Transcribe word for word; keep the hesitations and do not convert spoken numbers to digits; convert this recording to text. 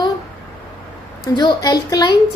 जो एल्कलाइन।